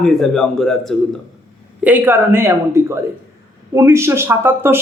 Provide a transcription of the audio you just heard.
হয়ে যাবে অঙ্গরাজ্যগুলো, এই কারণে এমনটি করে। 1977।